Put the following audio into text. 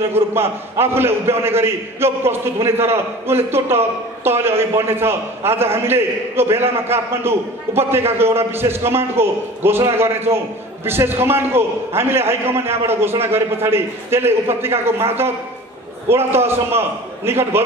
रूपमा आफूले उभ्याउने गरी यो प्रस्तुत हुनेछ र यसले त्यो तहले अघि बढ्नेछ। आज हामीले यो भेलामा काठमाडौँ उपत्यकाको एउटा विशेष कमान्डको घोषणा गर्नेछौँ। विशेष कमान्डको हामीले हाइकमान्ड यहाँबाट घोषणा गरे पछाडि त्यसले उपत्यकाको मातहत वडा तहसम्म निकट।